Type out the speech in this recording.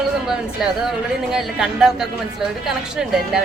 സംഭവം മനസ്സിലാവും. അത് ഓൾറെഡി നിങ്ങൾ കണ്ട ആൾക്കാർക്ക് മനസ്സിലാവും. ഒരു കണക്ഷൻ ഉണ്ട്. എല്ലാവരും.